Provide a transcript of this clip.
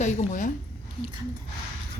이거 뭐야? 감자.